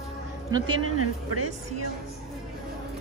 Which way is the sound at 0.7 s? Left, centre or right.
Right.